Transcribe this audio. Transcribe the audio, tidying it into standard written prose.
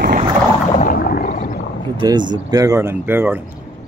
There is a beer garden, beer garden.